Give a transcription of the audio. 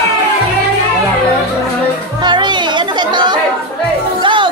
Hurry! Ano ka ito? Go!